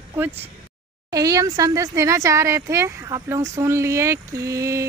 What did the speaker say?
कुछ यही हम संदेश देना चाह रहे थे। आप लोग सुन लिए कि।